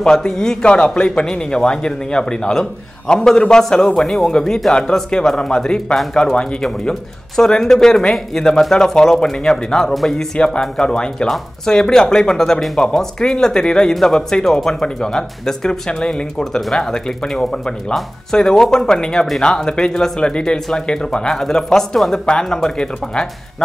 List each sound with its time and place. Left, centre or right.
0.0 s speech: centre
6.6 s speech: centre